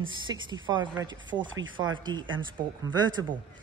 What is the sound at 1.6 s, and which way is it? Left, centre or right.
Speech, right.